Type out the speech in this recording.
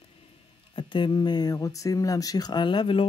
אתם רוצים להמשיך הלאה ולא